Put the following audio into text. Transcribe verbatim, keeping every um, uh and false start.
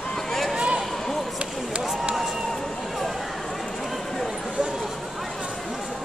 Ну,